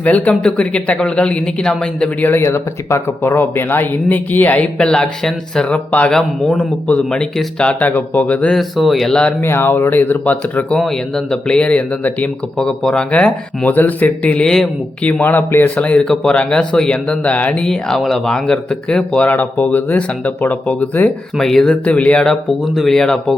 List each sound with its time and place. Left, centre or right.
0.0 s speech: left
2.2 s speech: left
2.5 s speech: left
3.2 s speech: left; by 7.9 s centre
7.9 s speech: left
8.5 s speech: centre
9.4 s speech: left
10.8 s speech: centre
15.0 s speech: left
19.3 s speech: left
21.3 s speech: centre
21.7 s speech: centre